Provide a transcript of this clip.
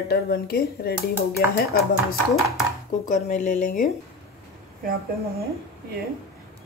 Batter बनके ready हो गया है। अब हम इसको कुकर में ले लेंगे। यहाँ पे मैंने ये।